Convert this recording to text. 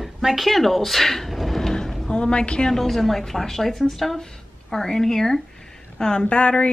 My candles. All of my candles and like flashlights and stuff are in here. Battery.